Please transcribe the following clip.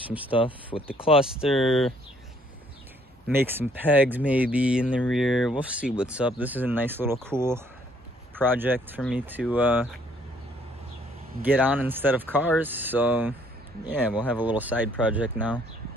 Some stuff with the cluster, make some pegs maybe in the rear. We'll see what's up. This is a nice little cool project for me to get on instead of cars. So yeah, we'll have a little side project now.